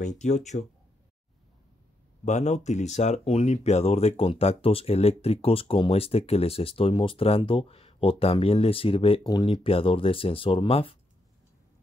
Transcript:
28. Van a utilizar un limpiador de contactos eléctricos como este que les estoy mostrando, o también les sirve un limpiador de sensor MAF.